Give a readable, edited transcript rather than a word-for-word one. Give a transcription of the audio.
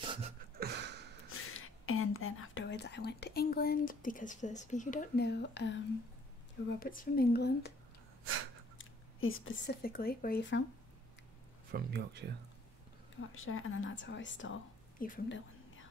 And then afterwards, I went to England because for those of you who don't know, Robert's from England. He specifically, where are you from? From Yorkshire. Yorkshire, and then that's how I stole you from Dylan. Yeah.